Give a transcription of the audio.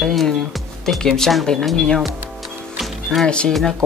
Tiết kiệm xăng thì nó như nhau, hai xe nó.